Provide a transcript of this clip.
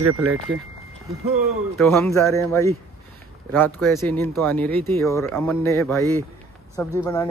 दूसरे फ्लैट के। तो हम जा रहे हैं भाई, रात को ऐसी नींद तो आ नहीं रही थी और अमन ने भाई सब्जी बनाने।